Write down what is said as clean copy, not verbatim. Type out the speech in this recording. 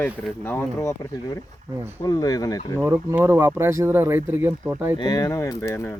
ಐತ್ರಿ. ನಾವಂತೂ ವಾಪರ್ಸಿದೀವಿ ರೀ. ಫುಲ್ ಇದನ್ನ ಐತ್ರಿ. 100ಕ್ಕೆ 100 ವಾಪರಾಸಿದ್ರ ರೈತರಿಗೆ ಏನ್ ತೋಟ ಐತಿ? ಏನೂ ಇಲ್ರಿ, ಏನೂ.